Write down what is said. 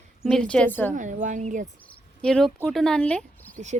मिरच्याचं. आणि वांग्याचं. हे रोप कुठून आणले? ते.